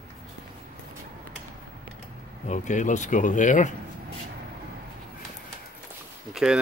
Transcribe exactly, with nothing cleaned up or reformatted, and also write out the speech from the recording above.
Okay, let's go there. Okay.